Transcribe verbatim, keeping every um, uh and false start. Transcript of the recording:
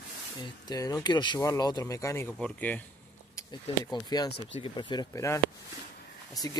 Este, no quiero llevarlo a otro mecánico porque este es de confianza, así que prefiero esperar. Así que